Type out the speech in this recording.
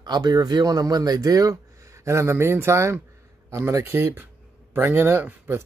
I'll be reviewing them when they do. And in the meantime, I'm going to keep bringing it with